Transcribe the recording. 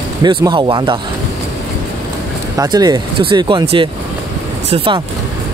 没有什么好玩的。来这里就是逛街、吃饭。